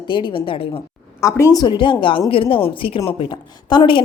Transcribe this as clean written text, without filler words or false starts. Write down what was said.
தேடி வந்து அடைவான் அப்படின்னு சொல்லிட்டு அங்கேருந்து அவன் சீக்கிரமாக போயிட்டான். தன்னுடைய